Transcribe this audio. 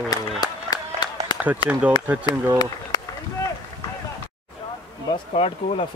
Touch and go, touch and go. Bus card کول۔